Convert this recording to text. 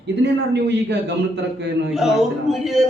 ಇದನ್ನೇನಾದ್ರು ನೀವು ಈಗ ಗಮನ ತರಕ್ಕೆ ಏನೋ ಇದು ಮಾಡ್ತೀರಾ? ಅವ್ರಿಗೆ.